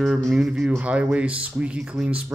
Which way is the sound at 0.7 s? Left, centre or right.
Centre.